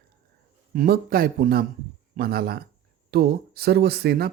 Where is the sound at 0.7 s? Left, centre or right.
Right.